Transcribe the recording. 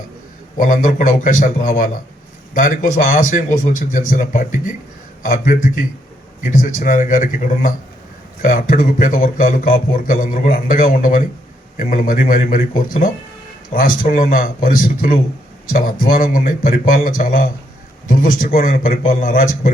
వాళ్ళందరూ కూడా అవకాశాలు రావాలా. దానికోసం ఆశయం కోసం వచ్చిన జనసేన పార్టీకి, ఆ అభ్యర్థికి గిడ్డి సత్యనారాయణ గారికి ఇక్కడ ఉన్న అట్టడుగు పేద వర్గాలు, కాపు వర్గాలు అందరూ కూడా అండగా ఉండమని మిమ్మల్ని మరీ మరీ మరీ కోరుతున్నాం. రాష్ట్రంలో ఉన్న పరిస్థితులు చాలా అధ్వానంగా ఉన్నాయి. పరిపాలన చాలా దురదృష్టకరమైన పరిపాలన, అరాచక.